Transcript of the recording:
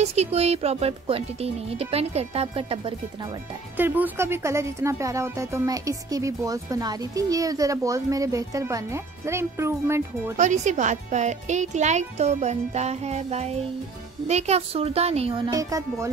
इसकी कोई proper quantity नहीं है, डिपेंड करता है आपका टब्बर कितना बड़ा है। तरबूज का भी कलर इतना प्यारा होता है, तो मैं इसके भी बॉल्स बना रही थी। ये जरा बॉल्स मेरे बेहतर बन रहे हैं, जरा इम्प्रूवमेंट हो रही है। और इसी बात पर एक लाइक तो बनता है भाई। देखे अफसुर्दा नहीं होना। एक आध बॉल।